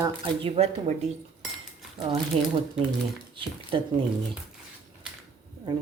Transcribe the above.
अजिबात वडी हे होत नाही आहे, चिकटत नाही आहे. आणि.